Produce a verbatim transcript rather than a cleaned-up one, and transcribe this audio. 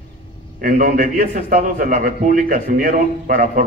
En donde diez estados de la República se unieron para formar.